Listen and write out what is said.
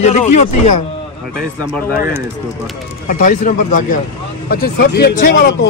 ये लिखी होती है। 28 नंबर धागा है इसके ऊपर। 28 नंबर धागा है। अच्छा, सबसे अच्छे वाला कौन?